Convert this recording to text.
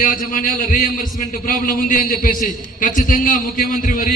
యాజమాన్యాల reimbursement problem ఉంది అని చెప్పేసి ఖచ్చితంగా ముఖ్యమంత్రి.